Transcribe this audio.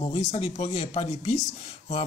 Moris, à l'époque, il n'y avait pas d'épis.